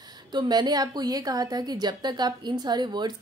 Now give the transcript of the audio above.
तो मैंने आपको ये कहा था कि जब तक आप इन सारे वर्ड्स